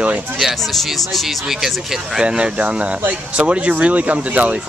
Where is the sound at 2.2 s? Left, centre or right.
Right.